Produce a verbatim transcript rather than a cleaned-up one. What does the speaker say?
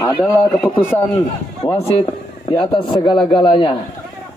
Adalah keputusan wasit di atas segala-galanya.